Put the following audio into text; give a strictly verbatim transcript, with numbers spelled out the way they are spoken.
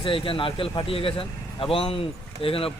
এখানে নারকেল ফাটিয়ে গেছেন এবং এখানে।